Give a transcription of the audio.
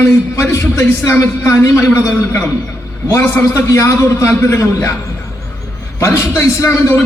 പരിശുദ്ധ ഇസ്ലാമിക് തനിമ ഇവിടെ നിലനിൽക്കണം. വേറെ സമസ്തക്ക് യാതൊരു താല്പര്യങ്ങളുമില്ല. പരിശുദ്ധ ഇസ്ലാമിന്റെ.